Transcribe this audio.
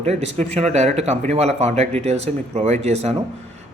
డిస్క్రిప్షన్లో direct company వాళ్ళ contact details మీకు ప్రొవైడ్ చేశాను.